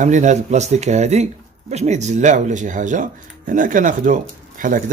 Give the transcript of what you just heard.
عاملين هاد البلاستيكه هادي باش ما يتزلع ولا شي حاجة. هنا كناخذوا بحال هكذا.